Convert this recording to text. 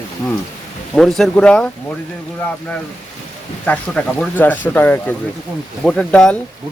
মরিচের গুঁড়া? মরিচের গুঁড়া আপনার 400 টাকা। 400 টাকা কেজি। বুটের ডাল?